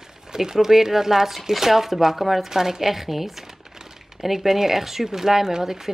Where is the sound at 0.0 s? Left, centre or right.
Centre.